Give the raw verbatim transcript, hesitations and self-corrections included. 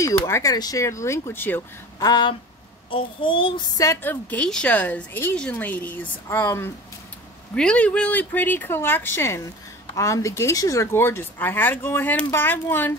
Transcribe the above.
You, I gotta share the link with you. Um, a whole set of geishas, Asian ladies. Um, really, really pretty collection. Um, the geishas are gorgeous. I had to go ahead and buy one.